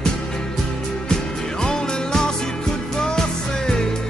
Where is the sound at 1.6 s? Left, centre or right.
Centre.